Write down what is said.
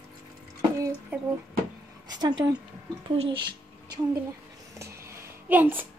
I jakby stamtąd później ściągnę. Więc.